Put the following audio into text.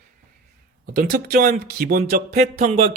어떤 특정한 기본적 패턴과.